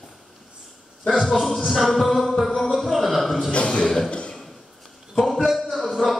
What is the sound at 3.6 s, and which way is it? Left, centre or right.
Speech, left.